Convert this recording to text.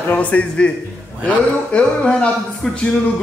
Pra vocês verem. Eu e o Renato discutindo no